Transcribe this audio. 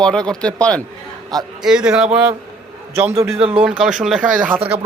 Order করতে পারেন। আর এই দেখেন আপনার জমজম digital loan collection লেখা, এই যে হাতের কাপড়।